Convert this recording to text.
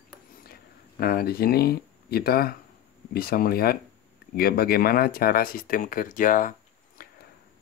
Nah, di sini kita bisa melihat bagaimana cara sistem kerja.